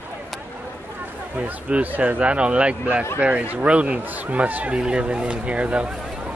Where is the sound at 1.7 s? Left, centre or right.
Right.